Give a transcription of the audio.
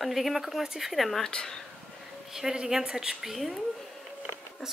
Und wir gehen mal gucken, was die Frieda macht. Ich werde die ganze Zeit spielen. Achso.